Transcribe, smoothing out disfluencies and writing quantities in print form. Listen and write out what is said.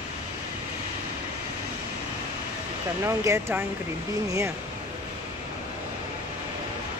You cannot get angry being here.